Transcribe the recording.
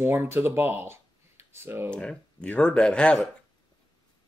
Warm to the ball. So Okay. You heard that, Havoc.